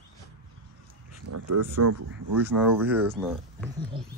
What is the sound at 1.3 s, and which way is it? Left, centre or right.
Speech, right.